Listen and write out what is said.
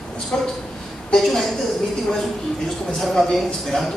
Escueto. De hecho, la gente de Smith y Wesson, ellos comenzaron más bien esperando.